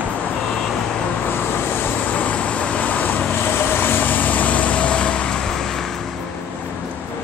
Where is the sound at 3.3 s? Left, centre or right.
Left; by 5.8 s centre.